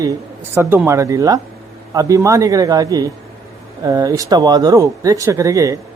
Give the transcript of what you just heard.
ಸದ್ದು ಮಾಡಲಿಲ್ಲ. ಅಭಿಮಾನಿಗಳಿಗಾಗಿ ಇಷ್ಟವಾದರೂ ಪ್ರೇಕ್ಷಕರಿಗೆ.